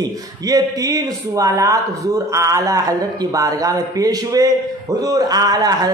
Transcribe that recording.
ये तीन सवालात हुजूर आला हज़रत की बारगाह में पेश हुए। हुजूर आला।